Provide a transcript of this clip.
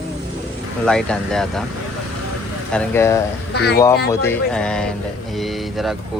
Light आणले आता, कारण की ही वॉर्म होती अँड ही जरा कूल.